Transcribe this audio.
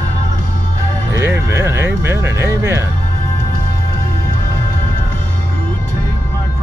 Amen, amen, and amen.